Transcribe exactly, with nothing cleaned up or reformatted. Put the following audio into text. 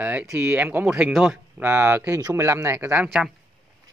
Đấy, thì em có một hình thôi, là cái hình số mười lăm này có giá một trăm.